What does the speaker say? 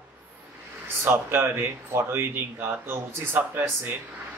Software है photo editing का, तो उसी सॉफ्टवेयर से।